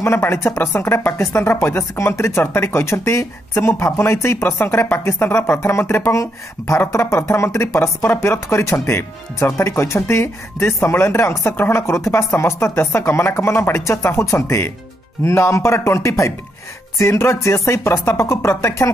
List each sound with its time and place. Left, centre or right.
0.0 s speech: left